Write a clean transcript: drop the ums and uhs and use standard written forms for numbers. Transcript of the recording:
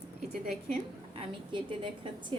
এই যে দেখেন, আমি কেটে দেখাচ্ছি।